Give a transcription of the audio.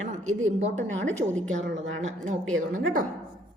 ഇത് ഇമ്പോർട്ടന്റ് ആണ്, ചോദിക്കാറുള്ളതാണ്, നോട്ട് ചെയ്തോണം കേട്ടോ.